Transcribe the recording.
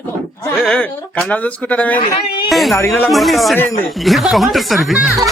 కన్నాలు చూసుకుంటారా? ఏంది? అడిగిన కొడతావా ఏంది? ఏం కౌంటర్ సార్ ఇవి?